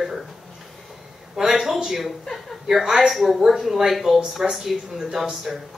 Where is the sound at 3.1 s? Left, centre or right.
Centre.